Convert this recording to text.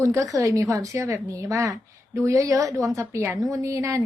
คุณก็เคยมีความเชื่อแบบนี้ว่า ดูเยอะๆ ดวงจะเปลี่ยนนู่นนี่นั่น